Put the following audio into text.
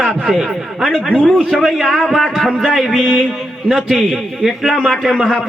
આપશે. અને ગુરુ સિવાય આ વાત સમજાવી નથી. એટલા માટે મહા.